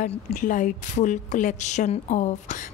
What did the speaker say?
Delightful collection of.